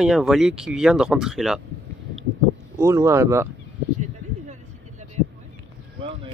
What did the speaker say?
Il y a un voilier qui vient de rentrer là. Au loin là-bas.